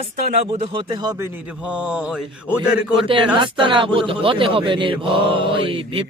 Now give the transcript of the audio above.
নাস্তানাবুদ হতে হবে নির্ভয়, ওদের করতে নাস্তানাবুদ হতে হবে নির্ভয়।